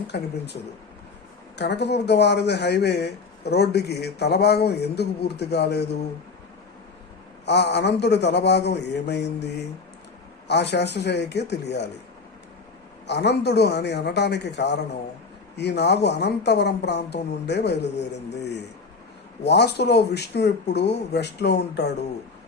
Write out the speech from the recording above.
కనిపించదు. కనకదుర్గ వారధి హైవే రోడ్డుకి తలభాగం ఎందుకు పూర్తి కాలేదు? ఆ అనంతుడి తలభాగం ఏమైంది? ఆ శేషశాయికే తెలియాలి. అనంతుడు అని అనటానికి కారణం ఈ నాగు అనంతవరం ప్రాంతం నుండే బయలుదేరింది. వాస్తులో విష్ణు ఎప్పుడు వెస్ట్లో ఉంటాడు.